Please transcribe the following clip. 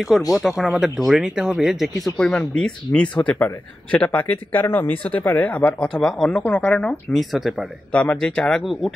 করব তখন আমাদের ধরে নিতে হবে যে কিছু পরিমাণ বীজ মিস হতে পারে, সেটা প্রাকৃতিক কারণেও মিস হতে পারে, আবার অথবা অন্য কোনো কারণেও মিস হতে পারে। তো আমার যে চারাগুলো।